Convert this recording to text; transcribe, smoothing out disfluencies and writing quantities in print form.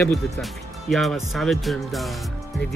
Ne budete takvi. Ja vas savetujem da ne